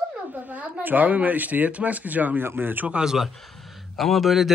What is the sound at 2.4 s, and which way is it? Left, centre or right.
Speech, right.